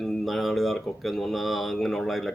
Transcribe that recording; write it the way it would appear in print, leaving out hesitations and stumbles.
നാടുകാർക്കൊക്കെ എന്ന് പറഞ്ഞാൽ അങ്ങനെയുള്ള.